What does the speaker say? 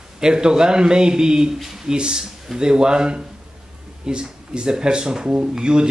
Erdogan maybe is the person who you.